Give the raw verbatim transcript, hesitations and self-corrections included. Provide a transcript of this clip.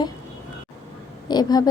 এভাবে।